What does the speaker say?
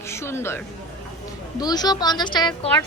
সুন্দর। 250 টাকা কট।